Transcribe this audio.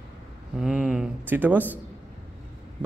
¿Sí te vas?